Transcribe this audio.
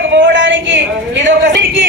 పోవడానికి ఇదొక.